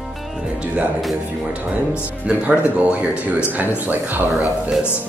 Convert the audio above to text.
And I do that maybe a few more times. And then part of the goal here too is kind of to like cover up this.